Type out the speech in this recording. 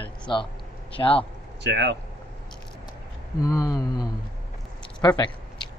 So, ciao. Ciao. Perfect.